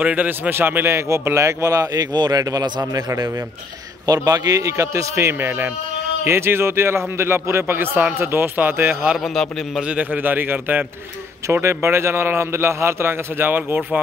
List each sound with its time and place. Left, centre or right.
0.0 s a man's voice: centre; by 2.0 s right
2.1 s a man's voice: right
9.8 s a man's voice: centre